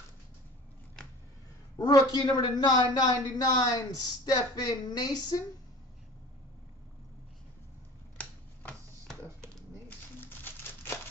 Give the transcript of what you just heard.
Rookie number to 999, Stefan Noesen. Stefan Noesen.